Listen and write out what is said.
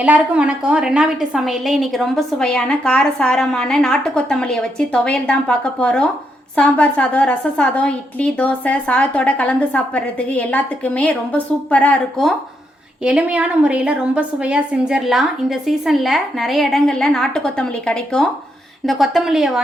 எல்லாருக்கும் வணக்கம். ரென்னா வீட்டு சமையலில் இன்றைக்கி ரொம்ப சுவையான காரசாரமான நாட்டு கொத்தமல்லியை வச்சு துவையல் தான் பார்க்க போகிறோம். சாம்பார் சாதம், ரச சாதம், இட்லி, தோசை சாதத்தோட கலந்து சாப்பிட்றதுக்கு எல்லாத்துக்குமே ரொம்ப சூப்பராக இருக்கும். எளிமையான முறையில் ரொம்ப சுவையாக செஞ்சிடலாம். இந்த சீசனில் நிறைய இடங்கள்ல நாட்டு கொத்தமல்லி கிடைக்கும். இந்த கொத்தமல்லியை